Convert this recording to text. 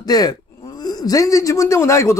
って、全然自分でもないこと。